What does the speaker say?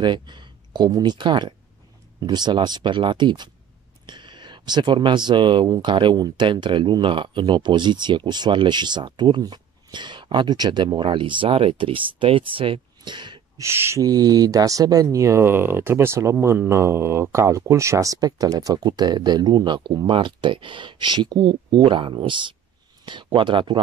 Comunicare, dusă la superlativ. Se formează un careu, un T între Luna în opoziție cu Soarele și Saturn, aduce demoralizare, tristețe și, de asemenea, trebuie să luăm în calcul și aspectele făcute de Lună cu Marte și cu Uranus, quadratura.